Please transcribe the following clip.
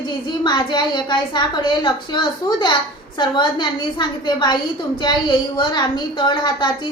जीजी, माझ्या एकायसाकडे लक्ष असू द्या. सर्वज्ञांनी सांगितले, बाई, तुमच्या येईवर आम्ही तळ हाताची.